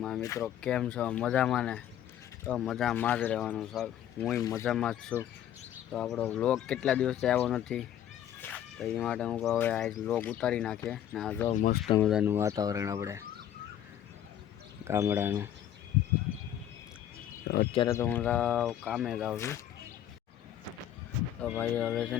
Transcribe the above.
મારા મિત્રો, કેમ છો? મજામાં ને? તો મજામાં જ રહેવાનું છે. હું મજામાં જ છું. તો આપણો વ્લોગ કેટલા દિવસથી આવ્યો નથી, તો એ માટે હું કહું હવે આજ વ્લોગ ઉતારી નાખીએ. ને આ જો મસ્ત મજાનું વાતાવરણ આપણે ગામડાનું. તો અત્યારે તો હું જાઉં કામે જાઉં છું. તો ભાઈ હવે છે.